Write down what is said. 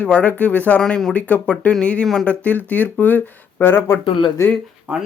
வழக்கு விசாரணை முடிக்கப்பட்டு நீதிமன்றத்தில் தீர்ப்பு பெறப்பட்டுள்ளது.